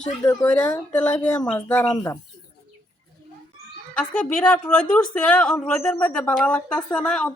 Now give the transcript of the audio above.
সিদ্ধ কইরা তেলাপিয়া মাছ দা রান্দাম। আজকে বিরাট রোদ উঠছে, রোদের মধ্যে ভালো লাগতাছে না।